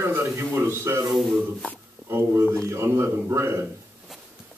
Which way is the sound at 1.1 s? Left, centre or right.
Centre.